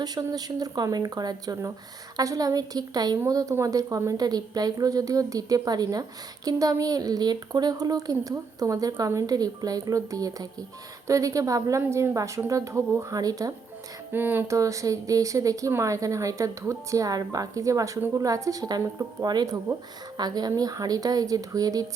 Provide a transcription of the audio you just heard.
সুন্দর সুন্দর কমেন্ট করার জন্য। আসলে আমি ঠিক টাইম মতো তোমাদের কমেন্টের রিপ্লাইগুলো যদিও দিতে পারি না, কিন্তু আমি লেট করে হলেও কিন্তু তোমাদের কমেন্টের রিপ্লাইগুলো দিয়ে থাকি। তো এদিকে ভাবলাম যে আমি বাসনটা ধোবো, হাঁড়িটা। তো সেই এসে দেখি মা এখানে হাঁড়িটা ধুচ্ছে, আর বাকি যে বাসনগুলো আছে সেটা আমি একটু পরে ধোবো। আগে আমি হাঁড়িটা এই যে ধুয়ে দিচ্ছি।